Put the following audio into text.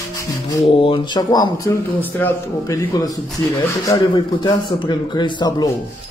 Bun, și acum am obținut un strat, o peliculă subțire pe care voi putea să prelucrez tabloul.